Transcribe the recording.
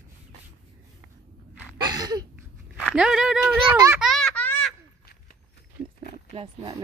No, no, no, no. That's not.